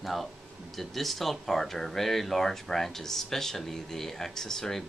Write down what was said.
Now, the distal part are very large branches, especially the accessory.